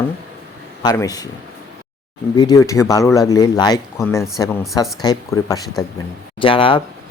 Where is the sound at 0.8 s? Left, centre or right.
Centre.